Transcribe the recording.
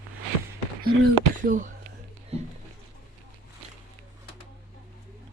Robso.